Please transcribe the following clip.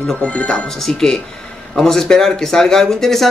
Lo completamos. Así que vamos a esperar que salga algo interesante.